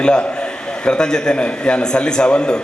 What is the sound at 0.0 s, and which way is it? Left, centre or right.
A man's voice, centre.